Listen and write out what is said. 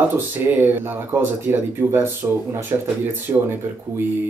Se la cosa tira di più verso una certa direzione, per cui